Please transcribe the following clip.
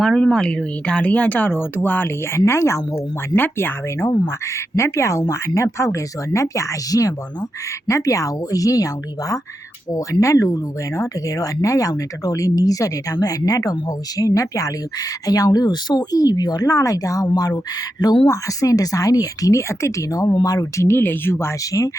မတို့ညီမလေးတို့ကြီးဒါလေးကကြတော့ သူကလေအနက်ရောင်မဟုတ်ဘူးမနက်ပြပဲနော်မမနက်ပြအောင်မအနက်ဖောက်တယ်ဆိုတော့နက်ပြအရင်ပေါ့နော်နက်ပြကိုအရင်ရောင်လေးပါဟိုအနက်လိုလိုပဲနော်တကယ်တော့အနက်ရောင်နဲ့တော်တော်လေးနီးစပ်တယ်ဒါပေမဲ့အနက်တော့မဟုတ်ရှင်နက်ပြလေးအရောင်လေးကိုစိုးဣပြီးတော့လှလိုက်တာမမတို့လုံးဝအစင်ဒီဇိုင်းတွေဒီနေ့အသစ်တွေနော်မမတို့ဒီနေ့လည်းယူပါရှင်။